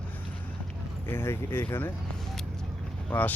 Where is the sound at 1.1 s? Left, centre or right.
Left.